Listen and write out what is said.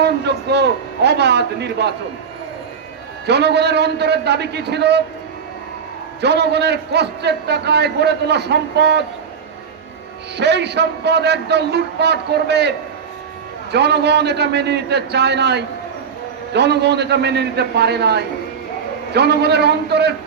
গ্রহণযোগ্য অবাধ নির্বাচন। জনগণের অন্তরের দাবি কি ছিল? জনগণের কষ্টের টাকায় গড়ে তোলা সম্পদ, সেই সম্পদ একদল লুটপাট করবে, জনগণ এটা মেনে নিতে চায় নাই, জনগণ এটা মেনে নিতে পারে নাই। জনগণের অন্তরের।